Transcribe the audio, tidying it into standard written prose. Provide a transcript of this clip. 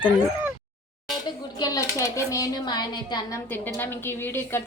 అయితే గుడికెళ్ళి వచ్చి అయితే నేను మా ఆయన అయితే అన్నం తింటున్నాం. ఇంక ఈ వీడియో ఇక్కడ.